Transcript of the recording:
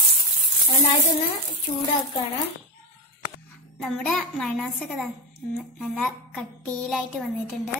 നന്നായിട്ടൊന്ന് ചൂടാക്കുകയാണ്. നമ്മുടെ മയണൈസൊക്കെ നല്ല കട്ടിയിലായിട്ട് വന്നിട്ടുണ്ട്.